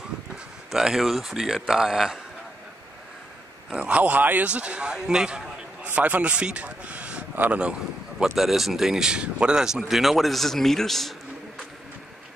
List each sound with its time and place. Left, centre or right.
0.7 s speech: centre
3.7 s speech: right
5.9 s speech: right
8.2 s speech: centre